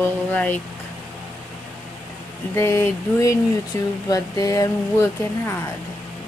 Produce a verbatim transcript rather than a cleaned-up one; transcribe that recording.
Like, they doing YouTube, but they are working hard.